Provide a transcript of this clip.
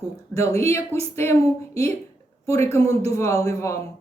Дали якусь тему і порекомендували вам.